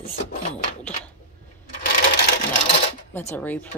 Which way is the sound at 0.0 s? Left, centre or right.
Left.